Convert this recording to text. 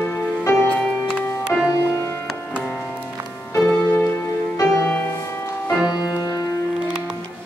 (no speech)